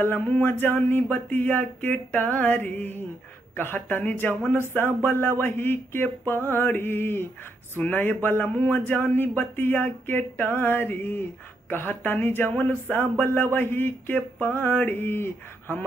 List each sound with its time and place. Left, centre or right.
0.0 s speech: left